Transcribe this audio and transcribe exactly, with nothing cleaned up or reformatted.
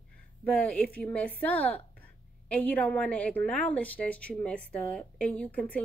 But if you mess up and you don't wanna acknowledge that you messed up and you continue